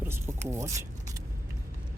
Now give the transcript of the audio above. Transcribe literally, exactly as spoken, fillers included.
Розпакувати.